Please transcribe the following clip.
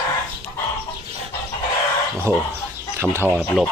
โอ้โหทำท่อครับหลบ